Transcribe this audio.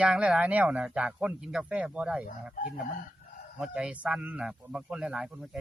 อย่างหลายๆแนวนะจากคนกินกาแฟบ่ได้นะครับกินแล้วมันหัวใจสั่นนะบางคนหลายๆคนหัวใจ